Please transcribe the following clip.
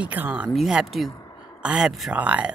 Be calm. You have to, I have tried.